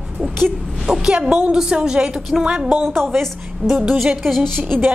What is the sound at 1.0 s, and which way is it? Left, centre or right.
A woman's voice, centre.